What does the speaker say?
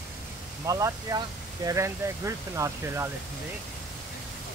Malatya Gerende Gülpınar Şelalesi'ndeyiz.